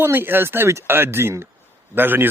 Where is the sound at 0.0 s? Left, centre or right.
Right.